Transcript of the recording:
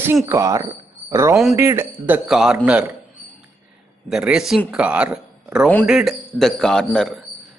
Racing car rounded the corner. The racing car rounded the corner.